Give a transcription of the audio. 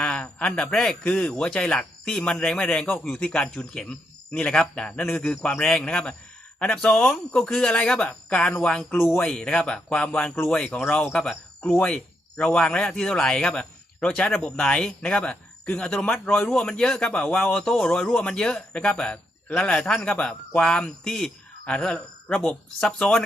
อันดับแรกคือหัวใจหลักที่มันแรงไม่แรงก็อยู่ที่การจูนเข็มนี่แหละครับนั่นก็คือความแรงนะครับ อันดับ 2 ก็คืออะไรครับการวางกลวยนะครับความวางกลวยของเราครับกลวยเราวางระยะที่เท่าไหร่ครับเราใช้ระบบไหนนะครับกึ่งอัตโนมัติรอยรั่วมันเยอะครับวาล์วออโต้รอยรั่วมันเยอะนะครับและหลายท่านครับความที่ ระบบซับซ้อน